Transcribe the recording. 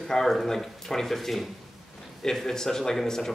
Power in like 2015 if it's such like an essential